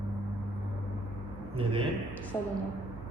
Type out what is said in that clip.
Nereye? Salona.